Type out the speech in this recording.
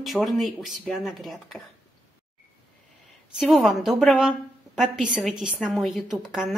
Черный у себя на грядках. Всего вам доброго. Подписывайтесь на мой YouTube канал.